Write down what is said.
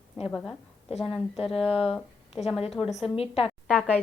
हे बघा, त्याच्यानंतर त्याच्यामध्ये थोडंसं मीठ टाकायचं.